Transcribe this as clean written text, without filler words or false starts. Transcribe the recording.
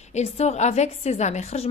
Il sort avec ses amis، خرج.